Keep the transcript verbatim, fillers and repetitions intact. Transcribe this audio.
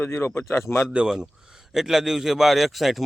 Zero પચાસ મારી દેવાનું. એટલા દિવસે બાર એકસાઠ.